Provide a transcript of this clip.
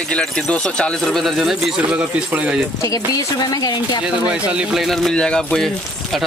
गिलट की 240 रुपए दर्जन है, 20 रुपए का पीस पड़ेगा ये। ठीक है, 20 रुपए में गारंटी आपको। ये देखो ऐसा लिप लाइनर मिल जाएगा आपको, ये।